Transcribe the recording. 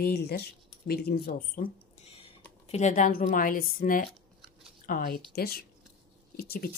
Değildir. Bilginiz olsun. Philodendron ailesine aittir. İki bitki.